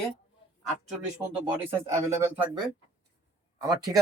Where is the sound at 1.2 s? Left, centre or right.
Centre.